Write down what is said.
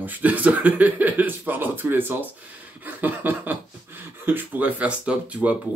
Je suis désolé, je pars dans tous les sens. Je pourrais faire stop, tu vois, pour